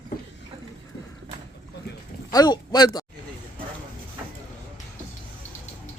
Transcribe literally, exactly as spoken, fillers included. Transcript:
아이고, 맛있다.